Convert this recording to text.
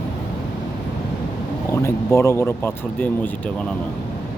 অনেক বড় বড় পাথর দিয়ে মসজিদটা বানানো।